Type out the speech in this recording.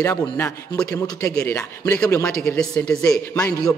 Bonna mbwe temututegerera, muleke buli omu ategerere ssente ze. Mind your.